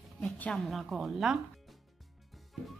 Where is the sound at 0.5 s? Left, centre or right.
Centre.